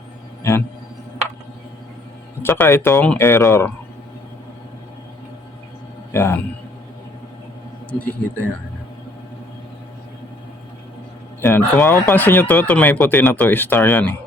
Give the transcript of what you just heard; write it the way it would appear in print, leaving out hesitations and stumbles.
Yan. At saka itong error. Yan. Hindi kita yung ano. Yan. Kung mapapansin nyo to, ito may puti na to, star yan eh.